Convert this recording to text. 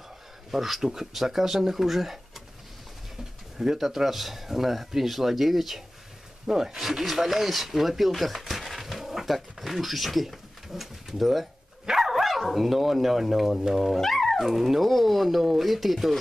Пару штук заказанных уже. В этот раз она принесла 9. Ну, все изваляясь в опилках, как хрюшечки. Да? Но, но, но, но. Ну, ну, и ты тоже.